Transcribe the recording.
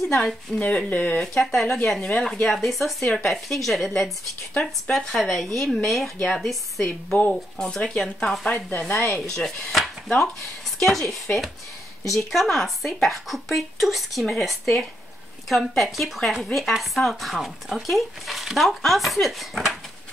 Dans le catalogue annuel, regardez ça, c'est un papier que j'avais de la difficulté un petit peu à travailler, mais regardez, c'est beau. On dirait qu'il y a une tempête de neige. Donc, ce que j'ai fait, j'ai commencé par couper tout ce qui me restait comme papier pour arriver à 130, OK? Donc, ensuite,